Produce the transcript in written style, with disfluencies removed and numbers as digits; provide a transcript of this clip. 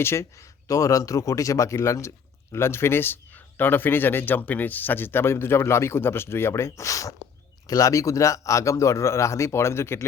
છે? તો run through ખોટી છે, બાકી lunge finish, turn finish અને જમ્પ ફિનિશ સાચી. ત્યારબાદ મિત્રો, આપણે લાંબી કૂદના પ્રશ્ન જોઈએ આપણે કે લાંબી કૂદના આગમ દોડ રાહની પહોળાઈ મિત્રો કેટલી?